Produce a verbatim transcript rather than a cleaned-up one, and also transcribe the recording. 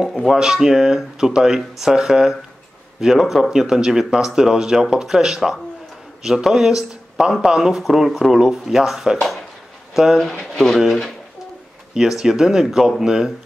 Właśnie tutaj cechę wielokrotnie ten dziewiętnasty rozdział podkreśla, że to jest Pan Panów, Król Królów, Jahwe. Ten, który jest jedyny godny.